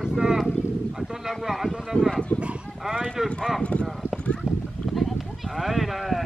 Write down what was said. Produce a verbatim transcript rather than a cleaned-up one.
Ça. Attends de la voir, attends de la voir. Un et deux. Ah, putain. Allez, là.